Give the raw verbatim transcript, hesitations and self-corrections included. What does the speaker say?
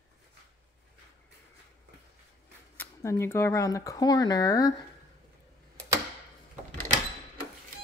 Then you go around the corner.